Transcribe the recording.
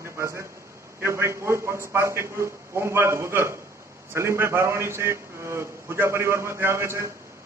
પાસે કે ભાઈ કોઈ પક્ષપાત કે કોઈ કોમવાદ વગર સલીમભાઈ ભારવાણી છે, ખોજા પરિવારમાંથી આવે છે.